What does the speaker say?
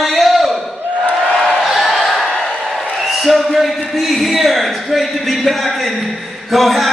You? So great to be here. It's great to be back in Cohasset.